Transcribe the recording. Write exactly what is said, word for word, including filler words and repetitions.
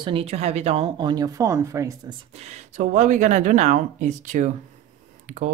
Need to have it on on your phone, for instance. So what we're gonna do now is to go.